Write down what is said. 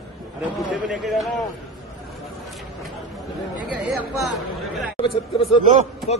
अरे कुठे भी लेके जाना। 36, 70।